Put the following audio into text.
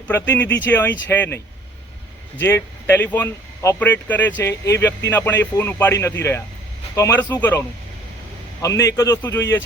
પ્રતિનિધિ છે અહીં છે નહીં. જે ટેલિફોન ઓપરેટ કરે છે એ વ્યક્તિના પણ એ ફોન ઉપાડી નથી રહ્યા, તો અમારે શું કરવાનું? અમને એક જ વસ્તુ જોઈએ છે.